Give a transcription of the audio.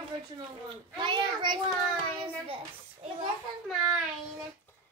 Original one. My original one is this. This is mine.